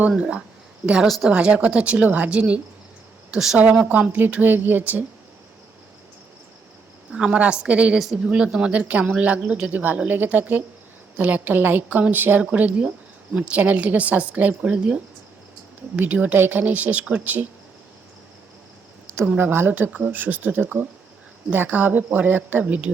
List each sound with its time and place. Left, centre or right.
0.2 s speech: centre
1.0 s speech: centre
1.3 s speech: centre
3.6 s a woman's voice: centre
7.1 s a woman's voice: centre
19.4 s a woman's voice: right